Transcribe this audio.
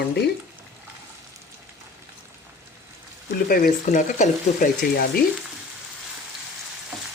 అండి. ఉల్లిపాయ వేసుకున్నాక కలుపుతూ ఫ్రై చేయాలి.